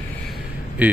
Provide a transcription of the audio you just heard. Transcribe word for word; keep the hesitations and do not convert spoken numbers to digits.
Et